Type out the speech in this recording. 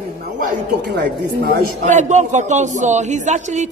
Now, why are you talking like this now? Ẹgbọ́n nǹkan tó ń sọ, he's actually.